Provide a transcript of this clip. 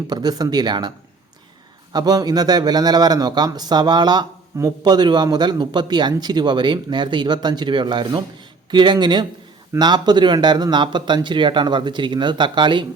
പ്രതിസന്ധിയിലാണ്. അപ്പം ഇന്നത്തെ വില നിലവാരം നോക്കാം. സവാള 30 രൂപ മുതൽ 35 രൂപ വരെയും, നേരത്തെ 25 രൂപയുള്ളായിരുന്നു. കിഴങ്ങിന് 40 രൂപ ഉണ്ടായിരുന്നു, 45 രൂപയായിട്ടാണ് വർദ്ധിച്ചിരിക്കുന്നത്. തക്കാളി